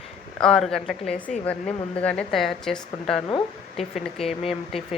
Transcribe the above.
6 గంటలకు లేసి ఇవన్నీ ముందుగానే తయారు చేసుకుంటాను. టిఫిన్కి ఏమేమి టిఫిన్.